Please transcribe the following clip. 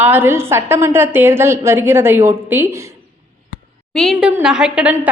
6இல் சட்டமன்ற தேர்தல் வருகிறதையொட்டி மீண்டும் நகைக்கடன்.